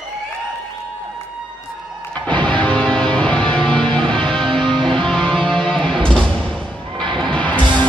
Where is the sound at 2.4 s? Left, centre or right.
Centre.